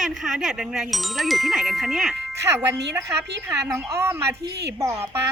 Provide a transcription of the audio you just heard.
นคะแดดแรงๆอย่างนี้เราอยู่ที่ไหนกันคะเนี่ย ค่ะวันนี้นะคะพี่พาน้องอ้อมมาที่บ่อปลา